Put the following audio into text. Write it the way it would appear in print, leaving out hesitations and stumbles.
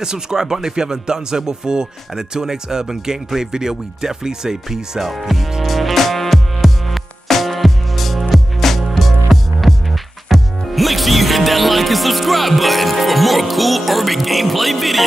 The subscribe button if you haven't done so before, and until next urban gameplay video, we definitely say peace out, peeps. Make sure you hit that like and subscribe button for more cool urban gameplay videos.